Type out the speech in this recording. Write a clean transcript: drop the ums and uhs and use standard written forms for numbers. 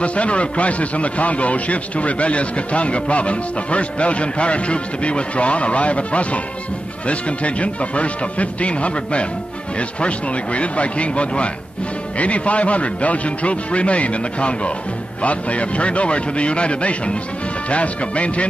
The center of crisis in the Congo shifts to rebellious Katanga province. The first Belgian paratroops to be withdrawn arrive at Brussels. This contingent, the first of 1,500 men, is personally greeted by King Baudouin. 8,500 Belgian troops remain in the Congo, but they have turned over to the United Nations the task of maintaining